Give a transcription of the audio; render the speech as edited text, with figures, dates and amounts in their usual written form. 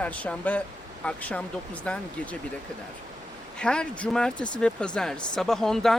Çarşamba akşam 9'dan gece 1'e kadar. Her cumartesi ve pazar sabah 10'dan.